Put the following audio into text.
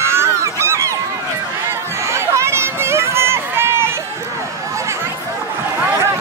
Party in the USA!